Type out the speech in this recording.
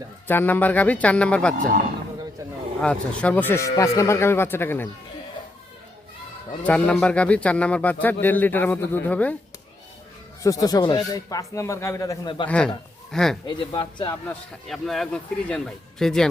4 number গাভী, 4 number বাচ্চা। আচ্ছা, সর্বশেষ 5 নাম্বার গাভী বাচ্চাটাকে নেন। 4 নাম্বার গাভী, 4 নাম্বার বাচ্চা, 1.5 লিটারের মতো দুধ হবে, সুস্থ সবল আছে। এই 5 নাম্বার গাভিটা দেখেন ভাই, বাচ্চাটা। হ্যাঁ। এই যে বাচ্চা আপনার একদম ফ্রিজিয়ান ভাই। ফ্রিজিয়ান।